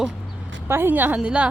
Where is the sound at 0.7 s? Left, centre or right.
Right.